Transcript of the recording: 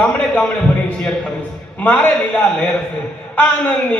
ગામડે ગામડે ફરીને શેર કરું છું. મારે લીલા લહેર છે, આનંદની.